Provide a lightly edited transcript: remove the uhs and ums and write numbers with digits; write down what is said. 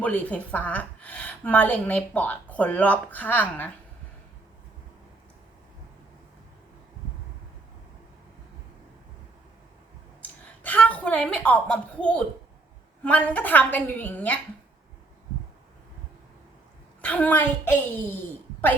บุหรี่ไฟฟ้า มะเร็งในปอดคนรอบข้างนะ ถ้าคุณไอไม่ออกมาพูด มันก็ทำกันอยู่อย่างเงี้ย ทำไมไอ้ ไป